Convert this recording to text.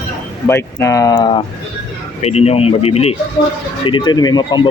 Bike na pwede nyong mabibili. So dito may mga.